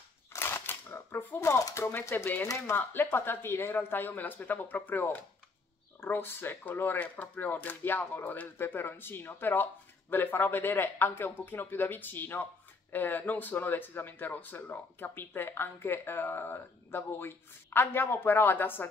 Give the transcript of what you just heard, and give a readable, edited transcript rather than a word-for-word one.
Allora, il profumo promette bene, ma le patatine in realtà io me le aspettavo proprio rosse, colore proprio del diavolo, del peperoncino, però ve le farò vedere anche un pochino più da vicino. Non sono decisamente rosse, lo capite anche da voi. Andiamo però ad assaggiare.